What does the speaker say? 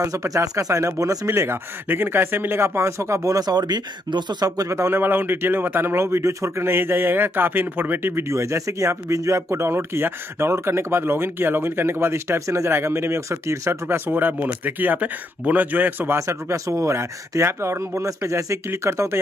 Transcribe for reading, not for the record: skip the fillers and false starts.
550 का sign up bonus मिलेगा। लेकिन कैसे मिलेगा 500 का बोनस और भी दोस्तों सब कुछ बताने वाला हूँ, डिटेल में बताने वाला हूँ, वीडियो छोड़कर नहीं जाइएगा, काफी इन्फॉर्मेटिव वीडियो है। जैसे कि यहाँ पे विंजो ऐप को डाउनलोड किया, डाउनलोड करने के बाद लॉगिन किया, लॉगिन करने के बाद इस टाइप से नजर आएगा। मेरे में 163 रुपया शो हो रहा है बोनस। देखिए यहाँ पे बोनस जो है 162 रुपया शो हो रहा है। तो यहाँ पे अर्न बोनस पे जैसे क्लिक करता हूँ तो।